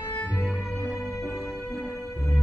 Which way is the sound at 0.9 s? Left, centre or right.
Centre.